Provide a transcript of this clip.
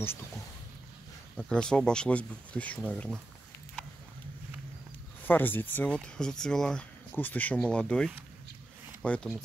Штуку. А колесо обошлось бы в 1000, наверное. Форзиция вот зацвела. Куст еще молодой, поэтому